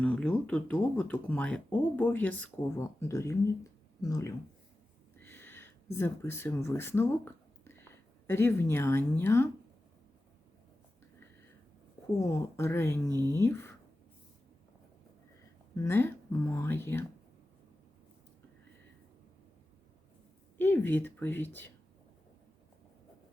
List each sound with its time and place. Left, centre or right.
0.0 s speech: centre
5.2 s a sound: centre
8.3 s speech: centre
12.1 s speech: centre
13.1 s speech: centre
13.3 s speech: centre
15.7 s speech: centre
20.6 s speech: centre